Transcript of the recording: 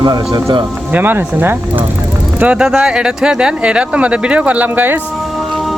তো বেমার হয়েছে না? তো দাদা এটা থুয়ে দেন, এটা তোমাদের ভিডিও করলাম গাইস।